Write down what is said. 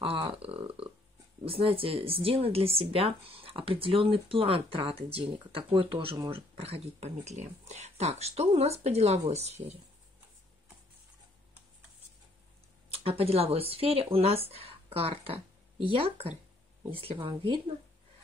Знаете, сделать для себя определенный план траты денег. Такое тоже может проходить по метле. Так, что у нас по деловой сфере? А по деловой сфере у нас карта якорь, если вам видно.